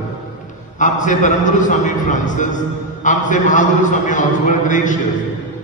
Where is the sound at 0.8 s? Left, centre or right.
Left.